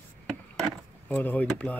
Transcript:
Oh, daar hoor je die plaat.